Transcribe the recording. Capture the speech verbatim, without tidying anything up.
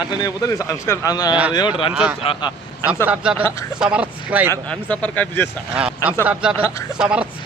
అట్లనే పోతే నేను సబ్స్క్రైబ్ ఏమంటారు, అన్సబ్ సబ్స్క్రైబ్. అన్సబ్స్క్రైబ్ చేస్తా. సబర్.